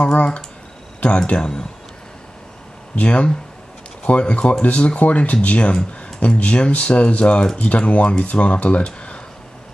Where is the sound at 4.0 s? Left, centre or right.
Left.